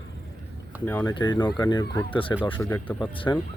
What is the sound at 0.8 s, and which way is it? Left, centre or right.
Speech, centre.